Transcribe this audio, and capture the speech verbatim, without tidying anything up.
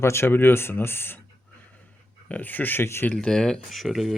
Açabiliyorsunuz. Evet, şu şekilde şöyle.